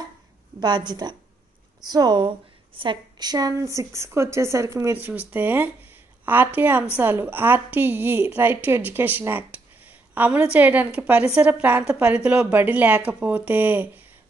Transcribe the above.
బాధ్యత. So section 6కి వచ్చేసరికి మీరు చూస్తే ఆర్టీఐ అంశాలు, RTE right to education act అమలు చేయడానికి పరిసర ప్రాంత పరిధిలో బడి లేకపోతే.